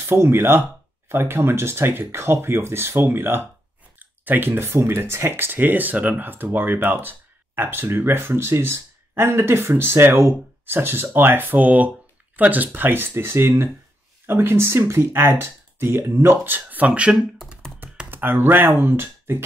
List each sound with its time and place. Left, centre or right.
0.0 s speech: right
16.4 s speech: right
17.2 s computer keyboard: centre
18.1 s speech: right